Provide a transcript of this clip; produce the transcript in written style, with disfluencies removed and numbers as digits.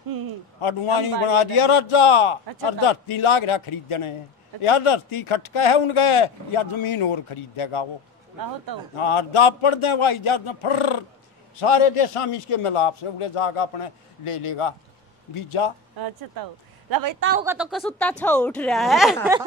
अडवाणी बना दिया राजा। अच्छा, और धरती लाग रहा खरीदने। या धरती खटका है उनका, या जमीन और खरीदेगा वो। आहो तो। हाँ, दाब पड़ दे भाई, जब फर सारे देशा में इसके मिलाप से उड़े जाकर अपने ले लेगा वीजा। अच्छा ताऊ, ला भाई, ताऊ का तो कसूता छो उठ रहा है।